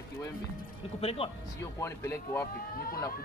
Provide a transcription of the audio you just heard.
Kiwembe. Nikupeleke wapi? Sio kwa nipeleke wapi? Niko na.